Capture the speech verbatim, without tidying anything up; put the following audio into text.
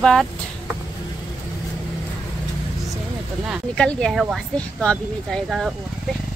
बात सेम है तो ना। निकल गया है वहाँ से, तो अभी मैं जाएगा वहाँ पे।